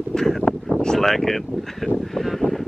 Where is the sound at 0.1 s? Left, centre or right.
Centre.